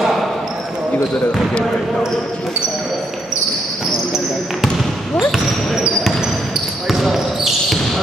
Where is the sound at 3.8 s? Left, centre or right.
Centre.